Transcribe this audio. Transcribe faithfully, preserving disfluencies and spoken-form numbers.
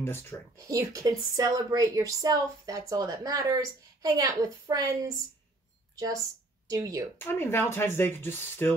This drink. You can celebrate yourself. That's all that matters. Hang out with friends. Just do you. I mean, Valentine's Day could just still